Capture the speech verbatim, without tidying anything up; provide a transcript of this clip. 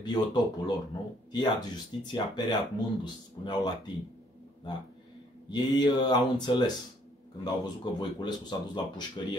Biotopul lor, nu? Fiat justitia pereat mundus, spuneau latinii. Da? Ei uh, au înțeles, când au văzut că Voiculescu s-a dus la pușcărie.